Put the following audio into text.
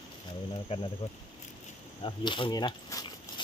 ເອົານຳກັນນະທຸກຄົນ. ເອົາ ຢູ່ຝັ່ງນີ້ນະ.